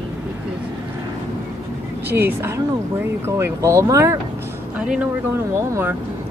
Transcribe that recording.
Jeez, I don't know where you're going. Walmart? I didn't know we were going to Walmart.